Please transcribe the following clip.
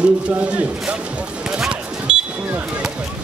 +1.